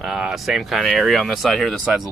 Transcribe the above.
Same kind of area on this side here. This side's a